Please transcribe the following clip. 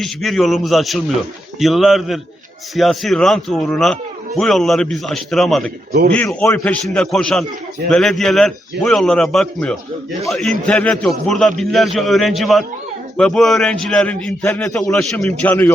Hiçbir yolumuz açılmıyor. Yıllardır siyasi rant uğruna bu yolları biz açtıramadık. Bir oy peşinde koşan belediyeler bu yollara bakmıyor. İnternet yok. Burada binlerce öğrenci var ve bu öğrencilerin internete ulaşım imkanı yok.